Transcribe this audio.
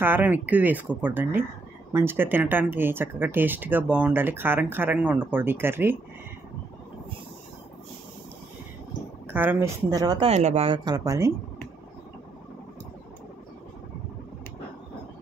కారం ఎక్కువ వేసుకోకూడదండి, మంచిగా తినటానికి చక్కగా టేస్ట్గా బాగుండాలి. కారం కారంగా ఉండకూడదు ఈ కర్రీ. కారం వేసిన తర్వాత ఇలా బాగా కలపాలి.